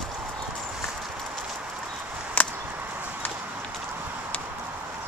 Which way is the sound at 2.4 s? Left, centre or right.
Left.